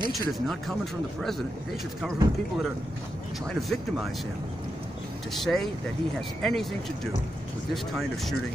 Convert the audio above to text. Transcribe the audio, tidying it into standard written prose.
Hatred is not coming from the president. Hatred's coming from the people that are trying to victimize him. To say that he has anything to do with this kind of shooting.